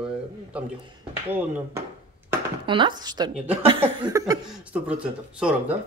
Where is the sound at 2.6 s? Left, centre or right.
Centre.